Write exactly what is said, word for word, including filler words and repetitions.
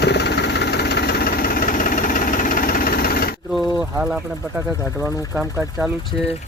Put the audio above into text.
મિત્રો, હાલ આપણે બટાકા કાઢવાનું કામકાજ ચાલુ છે.